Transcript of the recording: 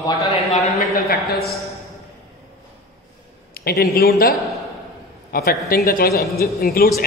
What are environmental factors? It include the affecting the choice, includes.